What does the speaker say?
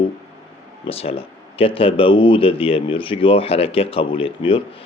Mesela. Ketebevu da diyemiyoruz. Çünkü vav hareket kabul etmiyor.